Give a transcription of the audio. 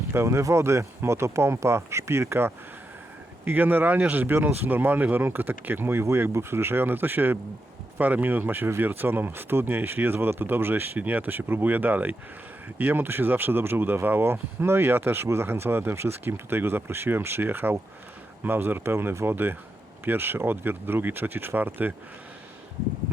Pełny wody, motopompa, szpilka. I generalnie rzecz biorąc, w normalnych warunkach, takich jak mój wujek był przyzwyczajony, to się parę minut ma się wywierconą studnię. Jeśli jest woda, to dobrze, jeśli nie, to się próbuje dalej. I jemu to się zawsze dobrze udawało. No i ja też byłem zachęcony tym wszystkim. Tutaj go zaprosiłem, przyjechał. Mauser pełny wody. Pierwszy odwiert, drugi, trzeci, czwarty.